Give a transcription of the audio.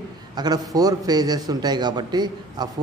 అక్కడ 4 ఫేజెస్ ఉంటాయి కాబట్టి ఆ 4.